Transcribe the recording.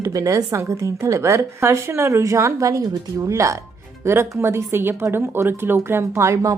என சங்கத்தின் தலைவர் ஹர்ஷன ருஜான் வலியுறுத்தியுள்ளார். இறக்குமதி செய்யப்படும் 1 கிலோகிராம் பால்மா